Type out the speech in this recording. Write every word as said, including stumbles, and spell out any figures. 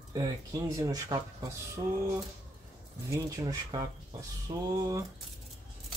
É, quinze no escape passou. vinte no escape passou.